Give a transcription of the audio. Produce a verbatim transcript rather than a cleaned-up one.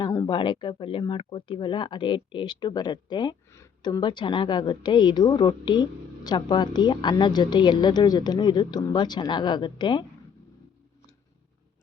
ನಾವು ಬಾಳೆಕಾಯಿ ಪಲ್ಯ ಮಾಡ್ಕೋತೀವಲ್ಲ, ಅದೇ ಟೇಸ್ಟು ಬರುತ್ತೆ. ತುಂಬ ಚೆನ್ನಾಗಾಗುತ್ತೆ ಇದು. ರೊಟ್ಟಿ, ಚಪಾತಿ, ಅನ್ನದ ಜೊತೆ ಎಲ್ಲದರ ಜೊತೆಯೂ ಇದು ತುಂಬ ಚೆನ್ನಾಗಾಗುತ್ತೆ.